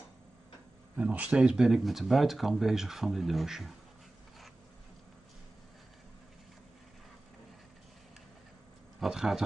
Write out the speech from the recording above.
En nog steeds ben ik met de buitenkant bezig van dit doosje. Wat gaat er